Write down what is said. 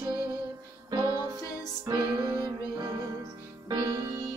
Of His Spirit be.